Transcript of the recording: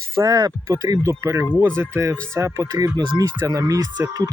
Все потрібно перевозити, все потрібно з місця на місце. Тут.